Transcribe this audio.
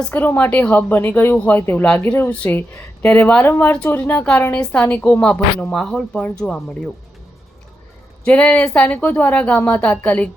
તસ્કરો માટે હબ બની ગયું હોય તેવું લાગી રહ્યું છે. ત્યારે વારંવાર ચોરીના કારણે સ્થાનિકોમાં ભયનો માહોલ પણ જોવા મળ્યો, જેને લઈને સ્થાનિકો દ્વારા ગામમાં તાત્કાલિક.